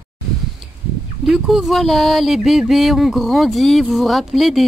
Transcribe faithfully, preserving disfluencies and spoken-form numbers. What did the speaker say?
Du coup, voilà, les bébés ont grandi. Vous vous rappelez des